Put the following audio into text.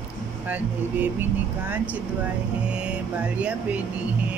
आज मेरी बेबी ने कान छिदवाए हैं, बालियाँ पहनी हैं।